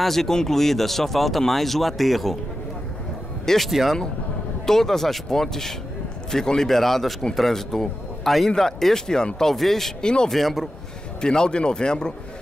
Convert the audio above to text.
Quase concluída, só falta mais o aterro. Este ano, todas as pontes ficam liberadas com trânsito ainda este ano, talvez em novembro, final de novembro.